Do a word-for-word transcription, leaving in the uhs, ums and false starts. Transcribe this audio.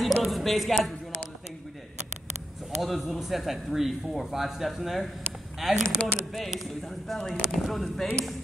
He builds his base, guys, we're doing all the things we did. So all those little steps had three, four, five steps in there. As he's building his base, so he's on his belly, he's building his base.